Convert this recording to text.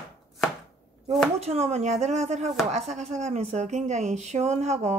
요거 무쳐놓으면 야들야들하고 아삭아삭하면서 굉장히 시원하고.